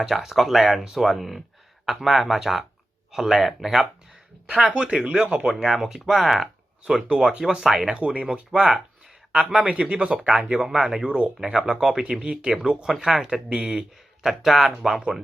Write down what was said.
จากสกอตแลนด์ ส่วนอักมามาจากฮอลแลนด์นะครับ ถ้าพูดถึงเรื่องของผลงานผมคิดว่าส่วนตัวคิดว่าใส่นะคู่นี้ผมคิดว่า อักมาเป็นทีมที่ประสบการณ์เยอะมากๆในยุโรปนะครับแล้วก็เป็นทีมที่เกมรุกค่อนข้างจะดีจัดจ้านหวังผล